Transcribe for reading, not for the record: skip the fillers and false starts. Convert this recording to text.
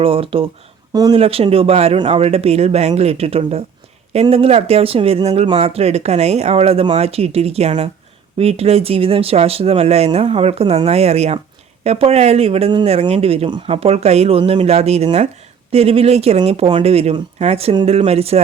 ഓർത്തു. 3 ലക്ഷം രൂപ അരുൺ അവളുടെ പേരിൽ ബാങ്കിൽ ഇട്ടിട്ടുണ്ട്. എന്തെങ്കിലും അത്യാവശ്യം വരുന്നെങ്കിൽ മാത്രം എടുക്കാനായി അവളത് മാറ്റിയിട്ടിരിക്കുകയാണ്. വീട്ടിലെ ജീവിതം ശാശ്വതമല്ല എന്ന് അവൾക്ക് നന്നായി അറിയാം. എപ്പോഴായാലും ഇവിടെ നിന്ന് ഇറങ്ങേണ്ടി വരും. അപ്പോൾ കയ്യിൽ ഒന്നുമില്ലാതെ ഇരുന്നാൽ തെരുവിലേക്ക് ഇറങ്ങി പോകേണ്ടി വരും. ആക്സിഡൻറ്റിൽ മരിച്ചത്.